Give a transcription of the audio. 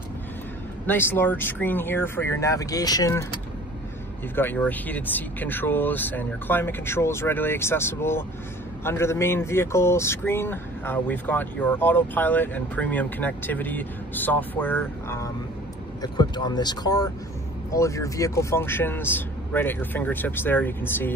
Nice large screen here for your navigation. You've got your heated seat controls and your climate controls readily accessible. Under the main vehicle screen, we've got your autopilot and premium connectivity software equipped on this car. All of your vehicle functions right at your fingertips there. You can see